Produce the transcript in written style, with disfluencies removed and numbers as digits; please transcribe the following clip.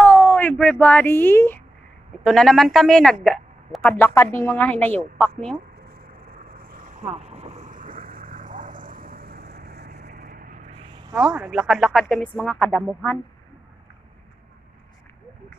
Everybody! Ito na naman kami, naglakad-lakad ng mga hinayupak niyo. Oh, naglakad-lakad kami sa mga kadamuhan.